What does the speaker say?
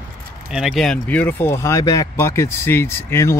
And again, beautiful high back bucket seats in